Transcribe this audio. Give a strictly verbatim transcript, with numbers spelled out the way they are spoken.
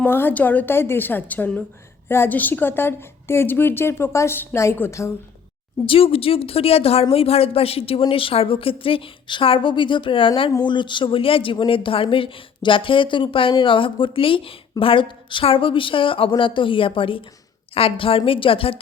মহাজড়তায় দেশ আচ্ছন্ন, রাজসিকতার তেজবীর্যের প্রকাশ নাই কোথাও। যুগ যুগ ধরিয়া ধর্মই ভারতবাসীর জীবনের সর্বক্ষেত্রে সর্ববিধ প্রেরণার মূল উৎস বলিয়া জীবনের ধর্মের যথাযথ রূপায়ণের অভাব ঘটিলেই ভারত সর্ববিষয়ে অবনত হইয়া পড়ে। আর ধর্মের যথার্থ।